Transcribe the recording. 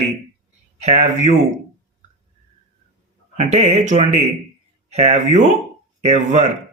Have you అంటే చూడండి, have you ever.